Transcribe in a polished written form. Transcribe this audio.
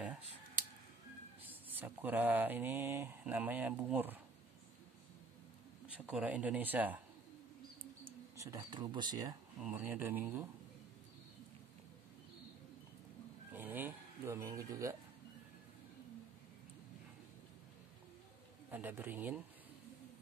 Ya. Sakura ini namanya bungur. Sakura Indonesia. Sudah terubus ya, umurnya 2 minggu. Ini 2 minggu juga. Ada beringin.